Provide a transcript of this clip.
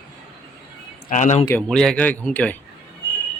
આને શું કહેવાય? મૂળિયા કહેવાય કે શું કહેવાય?